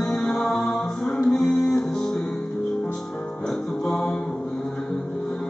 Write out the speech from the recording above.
Offered me the seat at the bar.